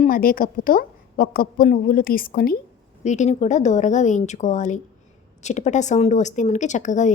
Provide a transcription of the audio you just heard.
అదే కప్పుతో 1 కప్పు నువ్వులు తీసుకొని వీటిని కూడా దోరగా వేయించుకోవాలి. చిటపట సౌండ్ వస్తే మనకి చక్కగా.